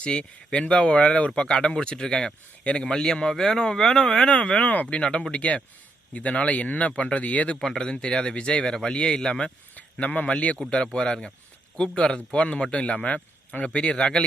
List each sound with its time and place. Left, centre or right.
0.0 s speech: left
7.6 s speech: centre
9.7 s a sound: left
10.3 s speech: left
10.9 s speech: centre